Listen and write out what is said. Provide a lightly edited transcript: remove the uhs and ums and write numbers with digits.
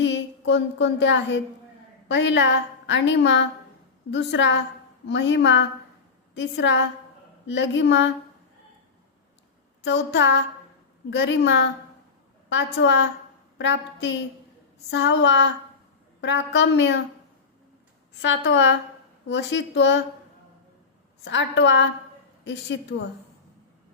कोणकोणते आहेत? पहिला अणिमा, दुसरा महिमा, तिसरा लघिमा, चौथा गरिमा, पाचवा प्राप्ती, सहावा प्राकम्य, सातवा वशित्व, आठवा ईशित्व.